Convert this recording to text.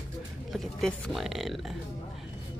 Look at this one.